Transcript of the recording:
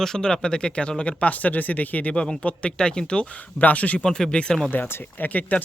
সুন্দর আপনাদেরকে ক্যাটালগের 5টা ড্রেসই দেখিয়ে দিব এবং প্রত্যেকটাই কিন্তু ব্রাশো শিফন ফেব্রিক্সের মধ্যে আছে। এক একটার।